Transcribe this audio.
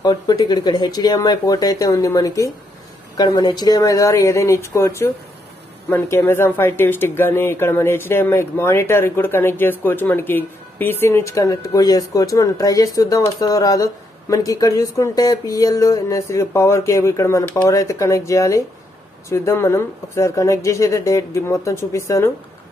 Output ఇక్కడ HDMI port అయితే ఉంది మనకి. ఇక్కడ మన HDMI ద్వారా ఏదైనా ఇచ్చుకోవచ్చు. మనకి Amazon Fire TV stick కానీ ఇక్కడ మన HDMI monitor కూడా కనెక్ట్ చేసుకోవచ్చు. మనకి PC నుంచి కనెక్ట్ కూడా చేసుకోవచ్చు. మనం ట్రై చేసి చూద్దాం వస్తుందో రాదో. మనకి ఇక్కడ చూసుకుంటే PL NS power cable, ఇక్కడ మన పవర్ అయితే కనెక్ట్ చేయాలి. చూద్దాం మనం ఒకసారి కనెక్ట్ చేసి అయితే డేట్ మొత్తం చూపిస్తాను.